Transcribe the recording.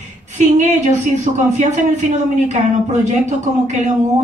Sin ellos, sin su confianza en el cine dominicano, proyectos como Que León 1,